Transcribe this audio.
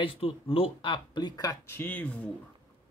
No aplicativo.